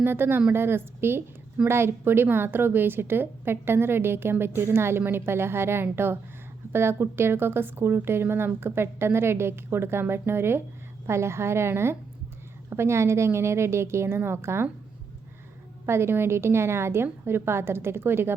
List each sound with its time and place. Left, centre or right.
0.0 s a woman's voice: right
15.9 s speech: right